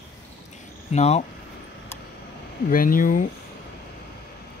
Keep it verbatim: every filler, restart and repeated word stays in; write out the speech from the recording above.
Now when you